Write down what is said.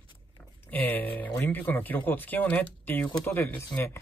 オリンピックの記録をつけようねっていうことでですね、